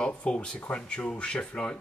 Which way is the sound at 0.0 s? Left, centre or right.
Centre.